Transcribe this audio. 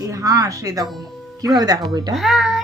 এই হাঁস, এই দেখো কিভাবে দেখাবো এটা।